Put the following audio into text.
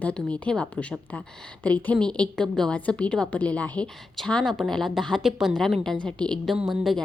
तुम्ही इथे वापरू शकता. तर इथे मी 1 कप गव्हाचं पीठ वापरलेलं आहे. छान आपण याला 10 ते 15 मिनिटांसाठी एकदम मंद.